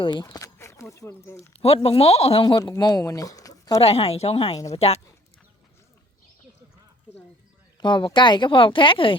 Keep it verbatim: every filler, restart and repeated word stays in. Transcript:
ย หดบักโม่ห้องหดบักโม่มันนี่เขาได้ไห้ช่องไห้นะบ่จัก พอบอกไก่ก็พอบอกแท้เลย